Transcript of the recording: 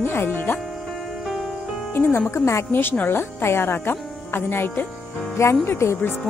അരിയുക. ഇനി നമുക്ക് മാഗ്നേഷനുള്ള തയ്യാറാക്കാം. അതിനായിട്ട് 2 ടേബിൾ സ്പൂൺ